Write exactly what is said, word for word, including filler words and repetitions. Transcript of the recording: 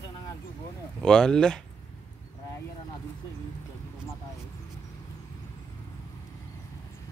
Walah. Raya ra nandur sik iki, dadi tomat ae.